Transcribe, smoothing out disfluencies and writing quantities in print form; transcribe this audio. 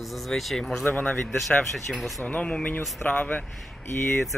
Зазвичай, можливо, навіть дешевше, ніж в основному меню страви. І це